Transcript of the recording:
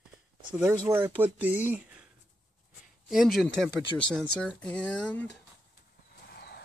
So there's where I put the engine temperature sensor, and